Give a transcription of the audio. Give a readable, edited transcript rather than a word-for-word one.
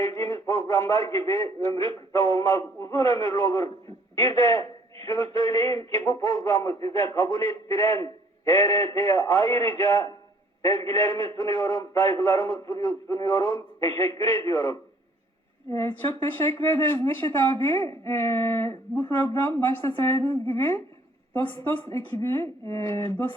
Sevdiğimiz programlar gibi ömrü kısa olmaz, uzun ömürlü olur. Bir de şunu söyleyeyim ki bu programı size kabul ettiren TRT'ye ayrıca sevgilerimi sunuyorum, saygılarımı sunuyorum, teşekkür ediyorum. Çok teşekkür ederiz Neşet abi. Bu program başta söylediğiniz gibi Dost Dost ekibi, Dost.